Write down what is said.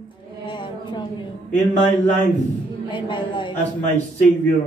I enthrone you in my life in my life as my Savior.